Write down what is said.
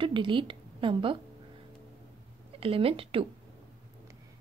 To delete number element 2.